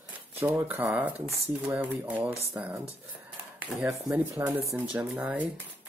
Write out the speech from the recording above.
Draw a card and see where we all stand. We have many planets in Gemini.